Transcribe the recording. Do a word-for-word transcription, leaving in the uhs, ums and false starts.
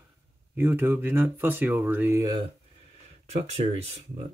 YouTube, you're not fussy over the uh, truck series, but.